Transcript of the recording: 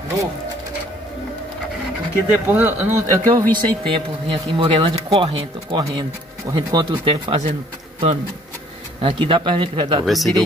Novo. Porque depois é que eu vim sem tempo, vim aqui em Moreilândia correndo, tô correndo, correndo contra o tempo, fazendo plano. Aqui dá pra gente dar tudo. Ver se.